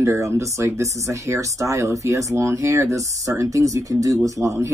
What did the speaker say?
I'm just like, this is a hairstyle. If he has long hair, there's certain things you can do with long hair.